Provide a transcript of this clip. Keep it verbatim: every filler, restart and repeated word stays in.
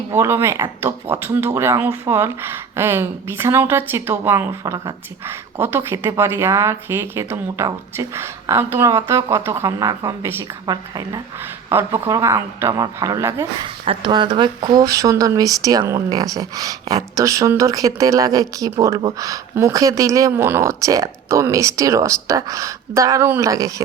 বলো, আমি এত পছন্দ করে আঙুর ফল, বিছানা উঠাচ্ছি তবু আঙুর ফল খাচ্ছি। কত খেতে পারি, আর খেয়ে খেয়ে তো মোটা হচ্ছে। আর তোমরা ভাবতে পারো কত খাম না খাম, বেশি খাবার খাই না, অল্প খাবার। আঙুরটা আমার ভালো লাগে। আর তোমার দাদাভাই খুব সুন্দর মিষ্টি আঙুর নিয়ে আসে, এত সুন্দর খেতে লাগে কি বলবো, মুখে দিলে মনে হচ্ছে এত মিষ্টি, রসটা দারুণ লাগে খেতে।